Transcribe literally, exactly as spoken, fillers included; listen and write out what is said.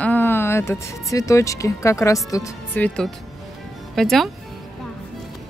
А, этот, цветочки как растут, цветут. Пойдем? Да.